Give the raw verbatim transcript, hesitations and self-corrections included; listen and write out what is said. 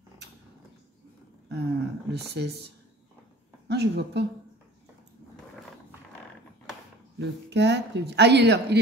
Euh, le seize. Non, je vois pas. Le quatre. Le... Ah, il est là. Il est